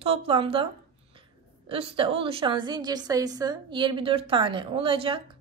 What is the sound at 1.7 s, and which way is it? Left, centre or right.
A woman's voice, centre.